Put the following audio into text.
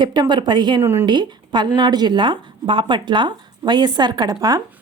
September 15 నుండి పల్నాడు జిల్లా బాపట్ల, వైఎస్ఆర్ కడప.